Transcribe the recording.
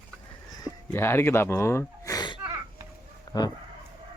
యాడికి దాము?